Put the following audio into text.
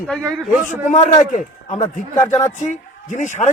এই সুকুমার রায়কে আমরা ধিক্কার জানাচ্ছি, যিনি সাড়ে